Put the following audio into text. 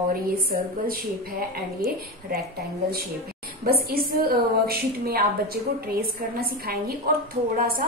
और ये circle shape है एंड ये रेक्टेंगल शेप है। बस इस वर्कशीट में आप बच्चे को ट्रेस करना सिखाएंगे और थोड़ा सा।